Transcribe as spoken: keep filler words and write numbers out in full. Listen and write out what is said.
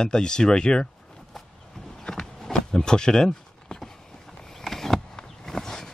That you see right here, and push it in.